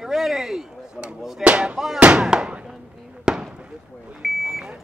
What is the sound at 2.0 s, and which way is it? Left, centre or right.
Speech, centre.